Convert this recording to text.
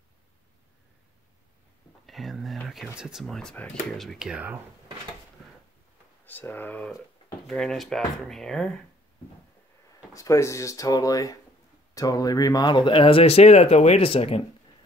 And then, okay, let's hit some lights back here as we go. So, very nice bathroom here. This place is just totally, totally remodeled. And as I say that, though, wait a second.